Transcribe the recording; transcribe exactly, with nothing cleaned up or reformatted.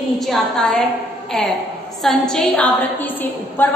नीचे आता है एफ। संचयी आवृत्ति से ऊपर।